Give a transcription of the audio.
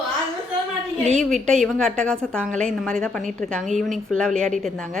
Leave விட்டால் இவங்க அட்டகாசம் தாங்கலை, இந்த மாதிரி தான் பண்ணிகிட்ருக்காங்க. ஈவினிங் ஃபுல்லாக விளையாடிட்டு இருந்தாங்க.